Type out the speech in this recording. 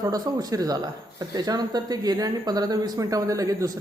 थोडासा उशीर झाला. पण त्याच्यानंतर ते गेले आणि 15 ते 20 मिनिटामध्ये लगेच दुसरे.